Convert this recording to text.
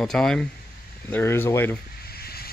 Time. There is a way to.